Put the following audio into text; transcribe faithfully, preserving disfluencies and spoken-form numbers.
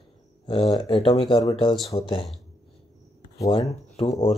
Atomic orbitals होते हैं, one, to और।